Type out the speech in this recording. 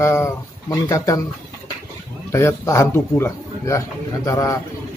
Meningkatkan daya tahan tubuh lah ya, dengan cara.